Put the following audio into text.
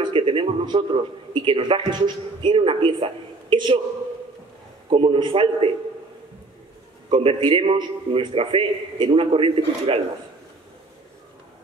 Que tenemos nosotros y que nos da Jesús tiene una pieza. Eso, como nos falte, convertiremos nuestra fe en una corriente cultural más.